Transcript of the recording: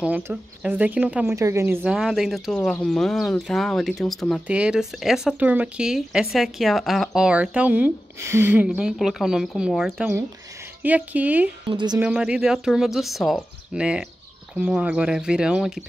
Ponto. Essa daqui não tá muito organizada, ainda tô arrumando, tal. Ali tem uns tomateiros. Essa turma aqui, essa é aqui a Horta 1. Vamos colocar o nome como Horta 1. E aqui, como diz o meu marido, é a turma do sol, né? Como agora é verão, aqui.